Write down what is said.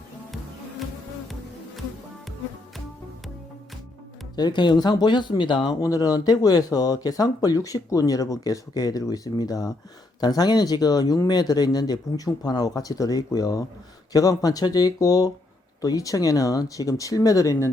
자, 이렇게 영상 보셨습니다. 오늘은 대구에서 개상벌 60군 여러분께 소개해드리고 있습니다. 단상에는 지금 6매 들어있는데 봉충판하고 같이 들어있고요. 격왕판 쳐져 있고 또 2층에는 지금 7매 들어있는데.